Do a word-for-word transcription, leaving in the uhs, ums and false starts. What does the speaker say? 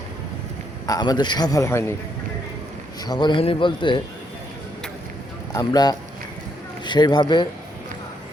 আমাদের সফল হয়নি। সফল হয়নি বলতে আমরা সেইভাবে।